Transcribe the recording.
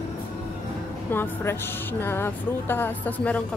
Mga fresh na frutas. Tapos meron kami